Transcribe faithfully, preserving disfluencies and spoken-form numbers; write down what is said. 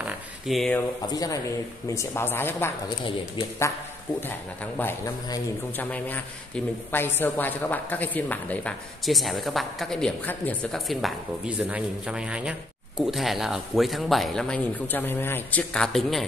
Thì ở video này thì mình sẽ báo giá cho các bạn ở cái thời điểm hiện tại, cụ thể là tháng bảy năm hai nghìn không trăm hai mươi hai. Thì mình quay sơ qua cho các bạn các cái phiên bản đấy và chia sẻ với các bạn các cái điểm khác biệt giữa các phiên bản của Vision hai nghìn không trăm hai mươi hai nhé. Cụ thể là ở cuối tháng bảy năm hai nghìn không trăm hai mươi hai, chiếc cá tính này.